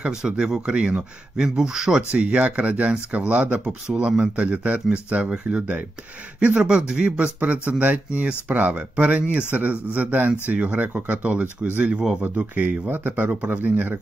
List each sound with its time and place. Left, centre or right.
0.0 s speech: centre
2.1 s speech: right
11.9 s speech: centre
12.2 s speech: right